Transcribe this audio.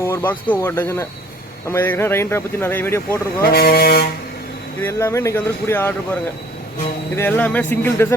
ஒவ்வொரு பாக்ஸுக்கும் ஒவ்வொரு டஜனு. நம்ம ஏற்கனவே ரெயின்ட்ராப் பற்றி நிறைய வீடியோ போட்டிருக்கோம். இது எல்லாமே இன்றைக்கி வந்துக்கூடிய ஆர்டர் பாருங்கள். இது எல்லாமே சிங்கிள் டசன்.